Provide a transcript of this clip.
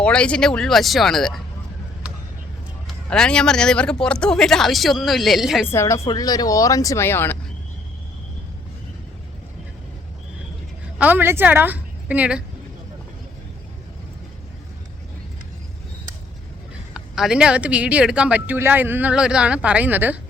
കോളേജിന്റെ ഉൾവശമാണിത്. അതാണ് ഞാൻ പറഞ്ഞത്, ഇവർക്ക് പുറത്ത് പോകേണ്ട ആവശ്യമൊന്നുമില്ല. എല്ലാ ദിവസവും അവിടെ ഫുള്ളൊരു ഓറഞ്ച് മയമാണ്. അവൻ വിളിച്ചാടാ പിന്നീട്. അതിന്റെ അകത്ത് വീഡിയോ എടുക്കാൻ പറ്റൂല എന്നുള്ള ഒരിതാണ് പറയുന്നത്.